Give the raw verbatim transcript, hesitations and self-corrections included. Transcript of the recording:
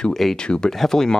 A two, but heavily